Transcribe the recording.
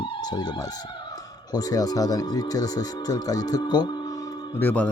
설교 말씀 호세아 4장 1절에서 10절까지 듣고 은혜 받은.